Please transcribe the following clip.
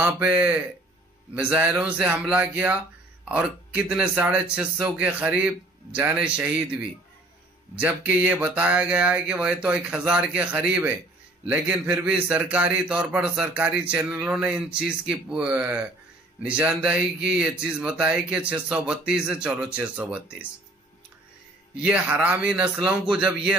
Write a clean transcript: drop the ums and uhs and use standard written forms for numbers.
वहाँ पे मिसाइलों से हमला किया और कितने 650 के करीब जाने शहीद भी, जबकि ये बताया गया है कि वह तो 1000 के करीब है, लेकिन फिर भी सरकारी तौर पर सरकारी चैनलों ने इन चीज़ की निशानदेही की, ये चीज़ बताई कि 632 है, चलो 632। ये हरामी नस्लों को जब ये।